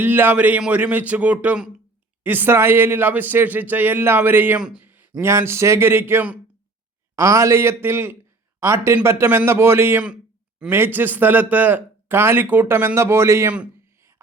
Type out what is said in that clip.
എല്ലാവരെയും ഒരുമിച്ച് കൂട്ടും. ഇസ്രായേലിൽ അവശേഷിച്ച എല്ലാവരെയും ഞാൻ ശേഖരിക്കും. ആലയത്തിൽ ആട്ടിൻപറ്റം എന്ന പോലെയും മേച്ചിൽ സ്ഥലത്ത് കാലിക്കൂട്ടം എന്ന പോലെയും.